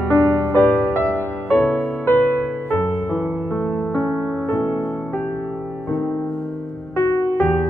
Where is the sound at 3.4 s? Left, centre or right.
Left.